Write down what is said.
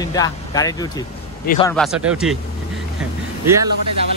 তিনিটা গাড়ীত উঠি, এইখন বাছতে উঠি ইয়াৰ লগতে যাব।